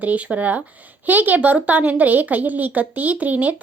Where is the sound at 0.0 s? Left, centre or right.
Right.